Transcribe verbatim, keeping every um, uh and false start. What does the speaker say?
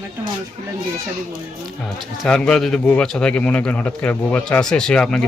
একটা মানুষ পেলে আমি বিয়ে শাদী বসবো। আচ্ছা, আচ্ছা, করে যদি বউ বাচ্চা থাকে, মনে করেন হঠাৎ করে বউ বাচ্চা আছে, সে আপনাকে।